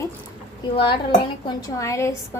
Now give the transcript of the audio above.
ఈ వాటర్లోనే కొంచెం ఆయిల్ వేసుకొని.